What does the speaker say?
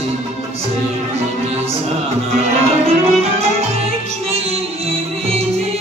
Sevgimi sana. Ekmeğimi.